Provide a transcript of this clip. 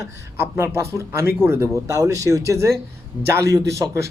আপনার পাসপোর্ট আমি করে দেবো, তাহলে সে হচ্ছে যে জালিয়াতি চক্রের।